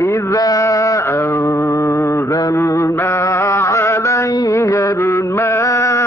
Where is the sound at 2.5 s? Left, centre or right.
Left.